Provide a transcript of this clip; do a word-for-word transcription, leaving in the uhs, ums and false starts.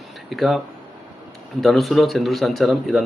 ఇక ధనుసులో చంద్రుడి సంచారం ఇదంతా.